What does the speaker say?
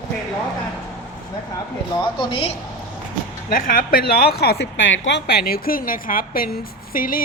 เพจล้อกันนะครับเพจล้อตัวนี้ นะครับเป็นล้อขอบ 18 กว้าง 8 นิ้วครึ่งนะครับ เป็นซีรีส์